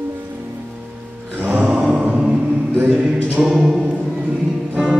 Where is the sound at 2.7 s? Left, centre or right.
Right.